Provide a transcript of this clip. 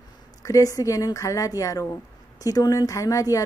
그레스게는 갈라디아로, 디도는 달마디아로.